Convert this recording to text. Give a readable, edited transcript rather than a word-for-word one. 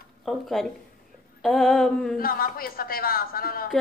Ok. No, ma poi è stata evasa, no, no.